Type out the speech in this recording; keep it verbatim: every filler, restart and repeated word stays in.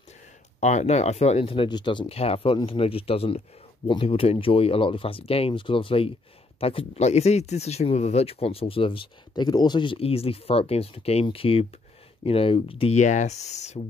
I no, I feel like Nintendo just doesn't care. I feel like Nintendo just doesn't want people to enjoy a lot of the classic games, because obviously that could, like, if they did such a thing with a Virtual Console service, they could also just easily throw up games from the GameCube, you know, D S,